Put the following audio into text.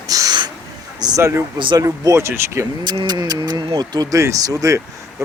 За любочечки, туди, сюди.